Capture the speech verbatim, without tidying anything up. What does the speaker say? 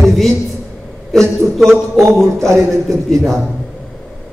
Potrivit pentru tot omul care îl întâmpina.